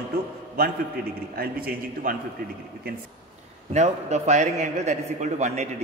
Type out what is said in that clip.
To 150 degree. I will be changing to 150 degree. You can see. Now the firing angle, that is equal to 180 degree.